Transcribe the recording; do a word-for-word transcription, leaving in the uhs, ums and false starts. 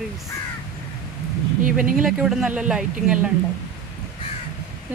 ഈവനിങ്ങിലൊക്കെ ഇവിടെ നല്ല ലൈറ്റിംഗ് എല്ലാം ഉണ്ടാവും.